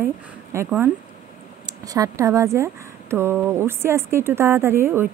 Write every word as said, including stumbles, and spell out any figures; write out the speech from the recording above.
এখন সাতটা বাজে, তো উঠছি আজকে একটু তাড়াতাড়ি। ওই।